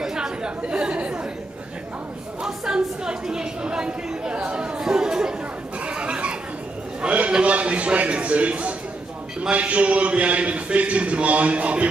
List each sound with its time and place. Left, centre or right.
0.0 s chatter: centre
0.6 s a man's voice: centre
2.4 s chatter: centre
5.9 s a sound: right
7.0 s a man's voice: right